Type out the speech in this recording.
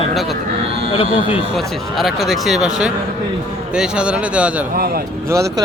ওটা কত? এটা 25। 25। আর একটা দেখছি এই পাশে, 23,000 হলে দেওয়া যাবে। হ্যাঁ ভাই। যোগাযোগ করে।